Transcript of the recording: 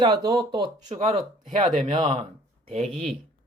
라도 또 추가로 해야 되면 대기.